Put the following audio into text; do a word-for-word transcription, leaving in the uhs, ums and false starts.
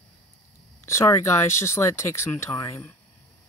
Sorry guys, just let it take some time.